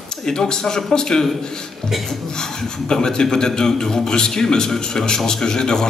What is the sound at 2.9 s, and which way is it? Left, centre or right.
Speech, centre.